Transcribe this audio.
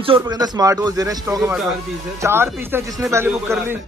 300 रुपए के अंदर स्मार्ट वॉच दे रहे हैं। स्टॉक हमारे पास 4 पीस है, जिसने पहले बुक कर ली।